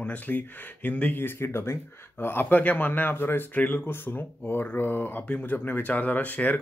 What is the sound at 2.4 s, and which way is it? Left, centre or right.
Speech, left.